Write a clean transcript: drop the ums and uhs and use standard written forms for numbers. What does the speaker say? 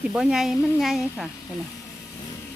สิบ่ใหญ่มันใหญ่ค่ะพุ่นน่ะ